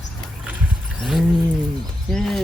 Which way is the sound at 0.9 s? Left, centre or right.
Centre.